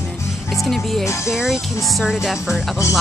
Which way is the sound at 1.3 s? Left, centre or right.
Centre.